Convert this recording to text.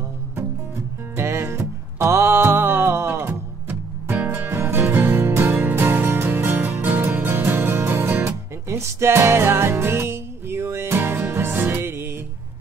At all. And instead I meet you in the city.